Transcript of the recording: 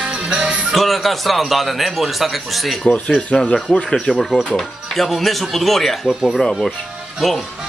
To je neka stran dade, ne, Boris, take kosti. Kosti stran za kužke, če boš hotel. Ja, bom nesel v Podgorje. Pol pobral boš. Bom.